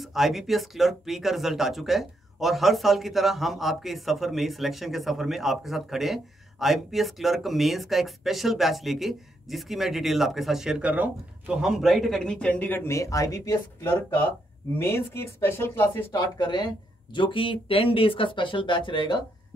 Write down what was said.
IBPS clerk pre का result आ चुका है और हर साल की तरह हम आपके इस सफर में, सिलेक्शन के सफर में आपके साथ खड़े हैं IBPS clerk mains का एक स्पेशल बैच लेके, जिसकी मैं डिटेल आपके साथ शेयर कर रहा हूं। तो हम ब्राइट एकेडमी चंडीगढ़ में आईबीपीएस क्लर्क का मेंस की एक special classes start कर रहे हैं, जो कि 10 डेज का स्पेशल बैच रहेगा।